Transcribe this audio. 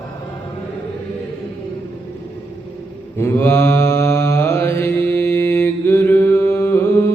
Waheguru.